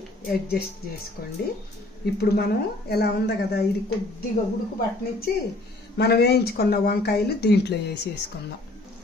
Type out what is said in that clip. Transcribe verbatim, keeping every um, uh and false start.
Adjust చేసుకోండి. ఇప్పుడు మనం ఎలా ఉంది కదా, ఇది కొద్దిగా ఉడుకు పట్టనిచ్చి మనం వేయించుకున్న వంకాయలు దీంట్లో వేసేసుకుందాం.